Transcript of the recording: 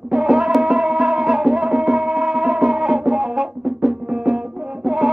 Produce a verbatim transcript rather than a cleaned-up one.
(no speech)